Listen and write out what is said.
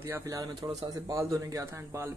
दिया। फिलहाल मैं थोड़ा सा बाल धोने गया था एंड बाल।